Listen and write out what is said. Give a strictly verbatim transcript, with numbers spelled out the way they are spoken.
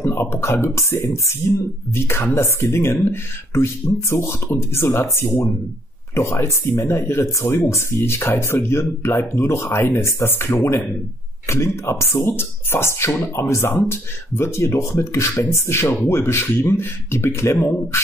Apokalypse entziehen. Wie kann das gelingen? Durch Inzucht und Isolation. Doch als die Männer ihre Zeugungsfähigkeit verlieren, bleibt nur noch eines, das Klonen. Klingt absurd, fast schon amüsant, wird jedoch mit gespenstischer Ruhe beschrieben. Die Beklemmung